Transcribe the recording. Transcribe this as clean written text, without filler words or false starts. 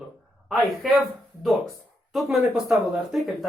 I have dogs. Тут ми не поставили артикль, так?